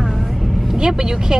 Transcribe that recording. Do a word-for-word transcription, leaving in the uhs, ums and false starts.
Yeah, but you can't.